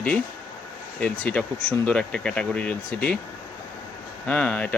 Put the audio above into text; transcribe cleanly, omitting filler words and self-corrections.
এলসিডিটা খুব সুন্দর একটা ক্যাটাগরির এলসিডি। হ্যাঁ, এটা।